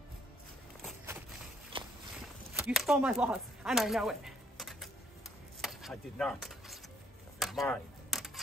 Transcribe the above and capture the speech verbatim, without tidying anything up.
You stole my laws, and I know it. I did not. They're mine.